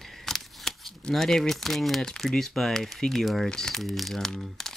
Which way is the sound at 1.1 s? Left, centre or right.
Centre.